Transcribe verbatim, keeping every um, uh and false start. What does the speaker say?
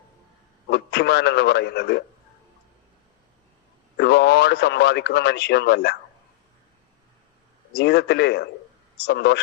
ബുദ്ധിമാൻ എന്ന് പറയുന്നത് ഒരുപാട് സമ്പാദിക്കുന്ന മനുഷ്യനൊന്നുമല്ല. ജീവിതത്തില് സന്തോഷം.